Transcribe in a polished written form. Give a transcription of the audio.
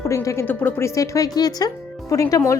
পুডিংটা কিন্তু পুরোপুরি সেট হয়ে গিয়েছে। পুডিংটা মোল্ড।